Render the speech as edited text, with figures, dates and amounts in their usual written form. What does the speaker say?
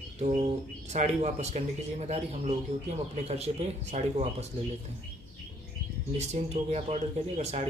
तो साड़ी वापस करने की जिम्मेदारी हम लोगों की होती है, हम अपने खर्चे पे साड़ी को वापस ले लेते हैं। निश्चिंत हो गए आप ऑर्डर करिए। अगर साड़ी।